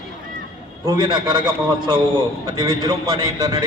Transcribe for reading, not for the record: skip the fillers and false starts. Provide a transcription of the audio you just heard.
ಹೂವಿನ ಕರಗ ಮಹೋತ್ಸವವು ಅತಿ ವಿಜೃಂಭಣೆಯಿಂದ.